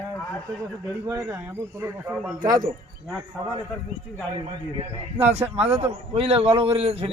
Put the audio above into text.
প্রত্যেক বছর দেরি করে না, এমন কোনো বছর নেই। তা তো। এক সাবানে তার পুষ্টির গাড়ি উঠে দিয়ে দিতে হয়। না, মাঝে তো কইলে গল্প করিলে শুনি।